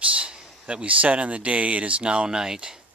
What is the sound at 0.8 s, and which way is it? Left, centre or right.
Speech, right.